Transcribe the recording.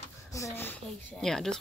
Clarification. Yeah, just.